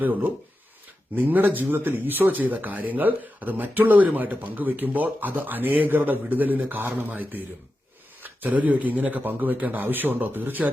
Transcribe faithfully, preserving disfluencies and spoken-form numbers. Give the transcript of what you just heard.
ഉള്ളൂ. നിങ്ങളുടെ ജീവിതത്തിൽ ഈശോ ചെയ്ത കാര്യങ്ങൾ അത് മറ്റുള്ളവരുമായിട്ട് പങ്കുവെക്കുമ്പോൾ അത് അനേകരുടെ വിടുതലിന് കാരണമായി തീരും. ചിലർ ചോദിക്കും, ഇങ്ങനെയൊക്കെ പങ്കുവെക്കേണ്ട ആവശ്യമുണ്ടോ? തീർച്ചയായിട്ടും.